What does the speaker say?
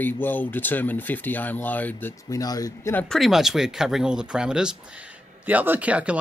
Well determined 50 ohm load that we know, you know, pretty much we're covering all the parameters. The other calculation.